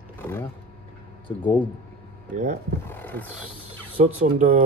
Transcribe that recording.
Yeah, it's a gold. Yeah, it suits on the